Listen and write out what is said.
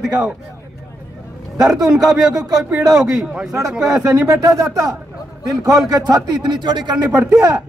दिखाओ। दर्द उनका भी होगा, कोई पीड़ा होगी, सड़क पे ऐसे नहीं बैठा जाता, दिल खोल के छाती इतनी चौड़ी करनी पड़ती है।